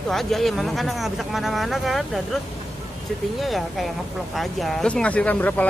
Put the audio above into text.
Itu aja ya, memang karena nggak bisa kemana-mana kan, dan terus syutingnya ya kayak ngevlog aja. Terus menghasilkan berapa?